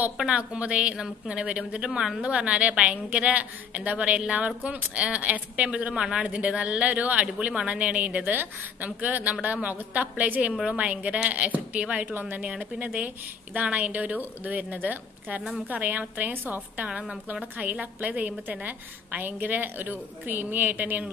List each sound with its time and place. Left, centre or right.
0.3 s a woman's voice: centre
1.9 s a woman's voice: centre
2.2 s a woman's voice: centre
12.1 s a woman's voice: right
12.4 s a woman's voice: right